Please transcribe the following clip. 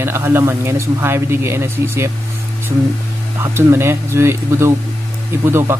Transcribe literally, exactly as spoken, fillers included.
ꯑꯍꯜ ꯂꯃꯟꯉꯩꯅ ꯁꯨꯝ ꯍꯥꯏꯕꯗꯒꯤ ꯑꯩꯅ ꯁꯤꯁꯦ ꯁꯨꯝ ꯍꯥꯞꯆꯤꯟꯕꯅꯦ꯫ ꯏꯕꯨꯙꯧ ꯏꯕꯨꯙꯧ।